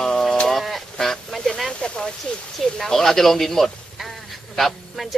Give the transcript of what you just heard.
มันจะ ฮะ มันจะนั่นแต่พอฉีดแล้ว ของเราจะลงดินหมด ครับ มันจะ